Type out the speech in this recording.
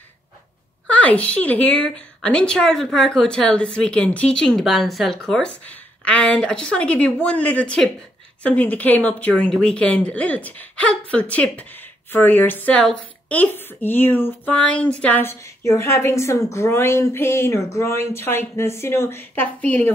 Hi, Sheila here. I'm in Charleville Park Hotel this weekend teaching the Balanced Health course, and I just want to give you one little tip, something that came up during the weekend, a little helpful tip for yourself. If you find that you're having some groin pain or groin tightness, you know, that feeling of